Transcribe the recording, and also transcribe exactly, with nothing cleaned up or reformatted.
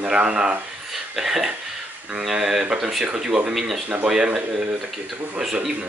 Mineralna. Potem się chodziło wymieniać naboje, takie, to były chyba żeliwne.